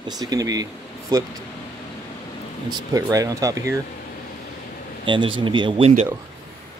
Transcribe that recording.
This is going to be flipped and just put right on top of here. And there's going to be a window.